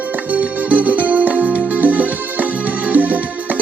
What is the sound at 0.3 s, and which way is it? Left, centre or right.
Music, right.